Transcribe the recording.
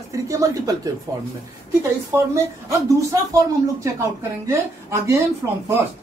3 के मल्टीपल के फॉर्म में, ठीक है, इस फॉर्म में। अब दूसरा फॉर्म हम लोग चेकआउट करेंगे again from first.